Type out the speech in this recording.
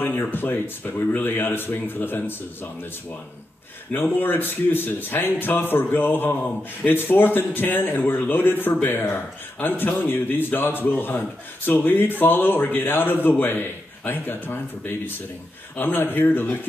In your plates, but we really got to swing for the fences on this one. No more excuses. Hang tough or go home. It's 4th and 10 and we're loaded for bear. I'm telling you, these dogs will hunt. So lead, follow, or get out of the way. I ain't got time for babysitting. I'm not here to lick